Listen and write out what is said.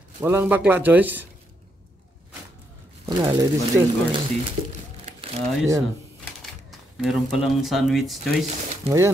Walang bakla choice. Wala, ladies Bading choice. Gorsi. Ayos Ayan. ah. Meron palang sandwich choice. Ayan.